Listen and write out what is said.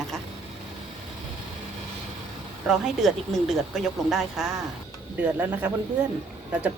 นะคะ รอให้เดือดอีกหนึ่งเดือดก็ยกลงได้ค่ะ เดือดแล้วนะคะเพื่อนๆ เราจะ